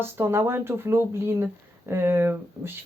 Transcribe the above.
To Nałęczów, Lublin,